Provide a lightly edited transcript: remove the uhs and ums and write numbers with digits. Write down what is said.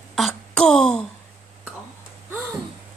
Ako.